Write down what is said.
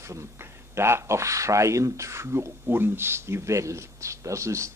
Da erscheint für uns die Welt. Das ist